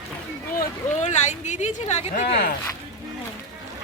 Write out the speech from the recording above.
ও line দিয়ে দিয়েছিল আগে থেকে। হ্যাঁ।